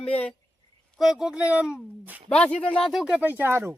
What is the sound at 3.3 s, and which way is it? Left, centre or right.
Speech, right.